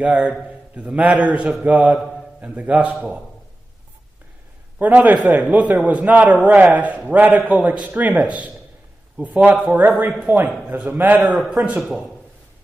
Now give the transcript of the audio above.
Regard to the matters of God and the gospel. For another thing, Luther was not a rash, radical extremist who fought for every point as a matter of principle.